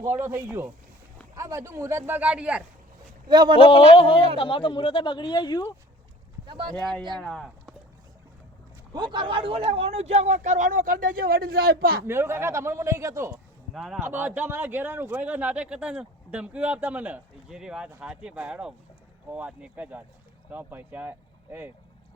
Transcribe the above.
ગોડો થઈ ગયો. આ બધું મુહૂર્ત બગાડ યાર. લે મને ઓહો, તમારે તો મુહૂર્ત બગડી ગયું. યાર યાર આ. શું કરવાનું લે, વાનું જે કરવાનું કરી દેજે વડીલ સાહેબ પા. મેરુ કાકા, તમને હું નહીં કહેતો. ના ના. આ બધા મારા ઘેરા ઉઘરાઈ ગયા નાટક કરતા ને ધમકીઓ આપતા મને. જેરી વાત સાચી ભાઈ, હેડો કો વાત ની એક જ વાત તો પૈસા એ.